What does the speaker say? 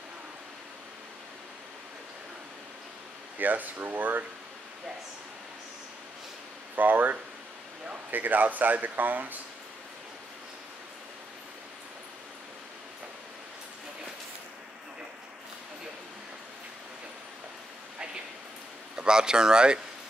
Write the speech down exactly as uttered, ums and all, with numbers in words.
Yes, reward. Yes. Forward. Yep. Take it outside the cones. No heel. No heel. No heel. No heel. Right here. About turn right.